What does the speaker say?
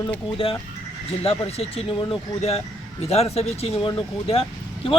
निवडणूक होऊ द्या, जिल्हा परिषदची निवडणूक होऊ द्या, विधानसभेची निवडणूक होऊ द्या किंवा